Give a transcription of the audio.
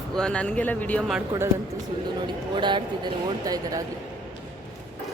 ನನಗೆಲ್ಲ ವಿಡಿಯೋ ಮಾಡ್ಕೊಡೋದಂತೂ ಸುಳ್ಳು. ನೋಡಿ, ಓಡಾಡ್ತಿದ್ದಾರೆ, ಓಡ್ತಾ ಇದ್ದಾರೆ ಆಗಲೇ.